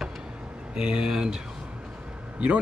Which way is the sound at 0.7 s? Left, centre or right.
Centre.